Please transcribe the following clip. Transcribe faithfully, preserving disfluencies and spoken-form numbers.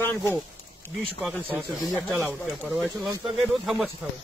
گوٚو بیٚیہِ چھُ پکان سلسلہٕ دُنیا چلاوُن، کینٛہہ پرواے چھُنہٕ، لنٛگ گٔے روٗد ہمت چھِ تھاوٕنۍ۔